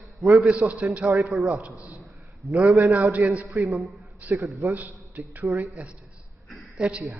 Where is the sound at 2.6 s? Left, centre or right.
Right.